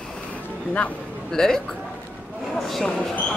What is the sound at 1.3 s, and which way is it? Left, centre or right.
Speech, centre.